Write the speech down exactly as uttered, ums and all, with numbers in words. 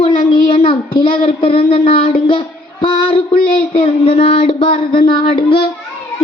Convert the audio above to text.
முழங்கிய நம் திலகர் பிறந்த நாடுங்க. பாருக்குள்ளே சிறந்த நாடு பாரத நாடுங்க.